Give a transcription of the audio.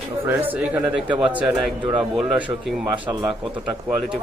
Friends, এইখানে দেখতে পাচ্ছেন এক জোড়া বোল্ডার শোকিং, মাশাআল্লাহ কতটা কোয়ালিটি।